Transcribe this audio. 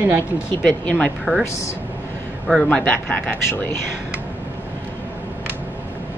And I can keep it in my purse or my backpack actually.